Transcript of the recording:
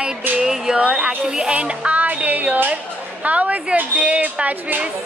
My day here, actually end our day here. How was your day, Patrice?